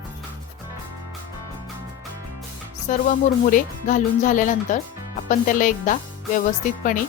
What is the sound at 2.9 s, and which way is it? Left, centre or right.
Speech, left.